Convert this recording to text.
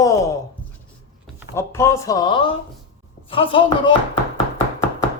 엎어서 사선으로.